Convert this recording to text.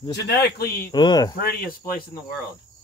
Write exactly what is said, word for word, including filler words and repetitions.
Just, genetically ugh. Prettiest place in the world.